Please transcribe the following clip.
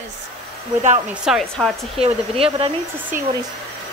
Without me. Sorry, it's hard to hear with the video, but I need to see what he's.